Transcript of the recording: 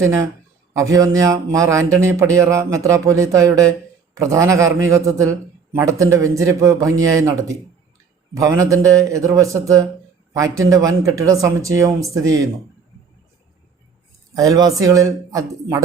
അഭിവന്ദ്യ മാർ ആന്റണി പടിയറ മെത്രാപ്പൊലീത്തായുടെ പ്രധാന കാർമ്മികത്വത്തിൽ മഠത്തിന്റെ വെഞ്ചിരിപ്പ് ഭംഗിയായി നടത്തി. ഭവനത്തിന്റെ എതിർവശത്ത് ഫാക്റ്റിന്റെ വൻ കെട്ടിട സമുച്ചയവും സ്ഥിതി ചെയ്യുന്നു. അയൽവാസികളിൽ.